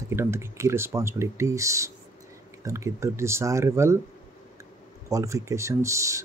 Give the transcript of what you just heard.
Ki don ki key responsibilities, ki don ki desirable qualifications.